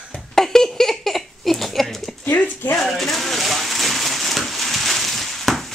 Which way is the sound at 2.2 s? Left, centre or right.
Left.